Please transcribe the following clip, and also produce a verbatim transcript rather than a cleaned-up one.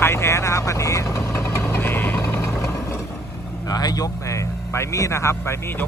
ไทยแท้นะครับคันนี้ นี่ เดี๋ยวให้ยกนี่ใบมีดนะครับ ใบมีดยก